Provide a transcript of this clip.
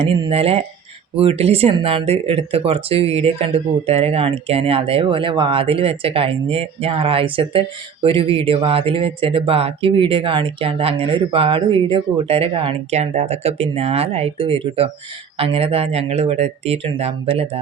ഞാൻ ഇന്നലെ വീട്ടിൽ ചെന്നാണ്ട് എടുത്ത കുറച്ച് വീഡിയോ കണ്ട് കൂട്ടുകാരെ കാണിക്കാൻ. അതേപോലെ വാതിൽ വെച്ച കഴിഞ്ഞ ഞായറാഴ്ചത്തെ ഒരു വീഡിയോ, വാതിൽ വെച്ചതിന്റെ ബാക്കി വീഡിയോ കാണിക്കാണ്ട്, അങ്ങനെ ഒരുപാട് വീഡിയോ കൂട്ടുകാരെ കാണിക്കാണ്ട് അതൊക്കെ പിന്നാലായിട്ട് വരും കേട്ടോ. അങ്ങനെ ദാ ഞങ്ങൾ ഇവിടെ എത്തിയിട്ടുണ്ട്. അമ്പലതാ.